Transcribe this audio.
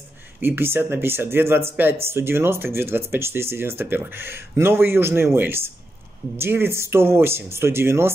И 50 на 50. 225 190, 225 491. Новый Южный Уэльс. 9 108 190.